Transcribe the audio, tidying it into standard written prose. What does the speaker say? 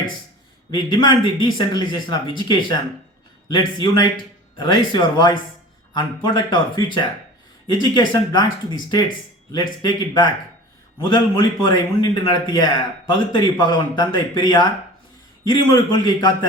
We demand the decentralization of education. Let's unite, raise your voice and protect our future. Education belongs to the states. Let's take it back. முதல் மொழிப்போரை முன்னின்று நடத்திய பகுத்தறிவு பகலவன் தந்தை பெரியார், இருமொழி கொள்கை காத்த.